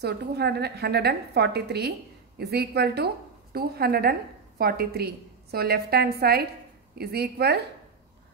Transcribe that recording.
So 243 is equal to 243. So left hand side is equal.